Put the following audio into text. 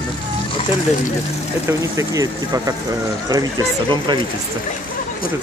Отель Ла Вилли. Это у них такие, типа как правительство, дом правительства. Вот это.